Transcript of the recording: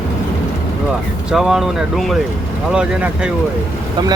જો, ચવાણું ને ડુંગળી. હાલો, જેને ખાવું હોય તમને.